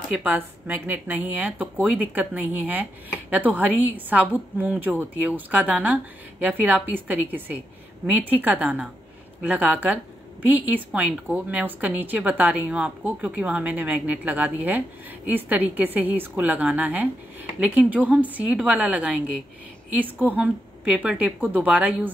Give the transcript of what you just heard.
आपके पास मैग्नेट नहीं है तो कोई दिक्कत नहीं है, या तो हरी साबुत मूंग जो होती है उसका दाना, या फिर आप इस तरीके से मेथी का दाना लगाकर भी इस पॉइंट को, मैं उसका नीचे बता रही हूँ आपको क्योंकि वहाँ मैंने मैग्नेट लगा दी है, इस तरीके से ही इसको लगाना है। लेकिन जो हम सीड वाला लगाएंगे इसको हम पेपर टेप को दोबारा यूज़।